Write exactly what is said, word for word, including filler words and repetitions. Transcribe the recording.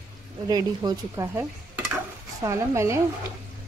Ready हो चुका है। सालन मैंने।